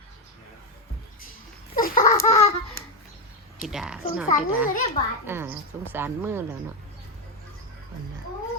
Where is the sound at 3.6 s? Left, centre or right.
Centre.